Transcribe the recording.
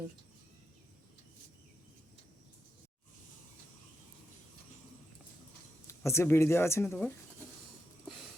আজকে বিড়ি দেওয়া আছে না তোমার?